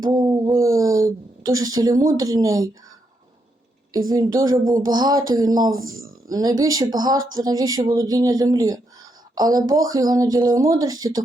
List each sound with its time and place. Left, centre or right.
0.0 s a woman's voice: centre
4.1 s speech: centre